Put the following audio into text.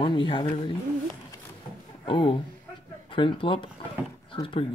One, we have it already. Oh, Prinplup. This one's pretty